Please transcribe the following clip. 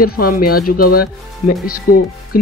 Form में आ चुका हुआ है। मैं इसको।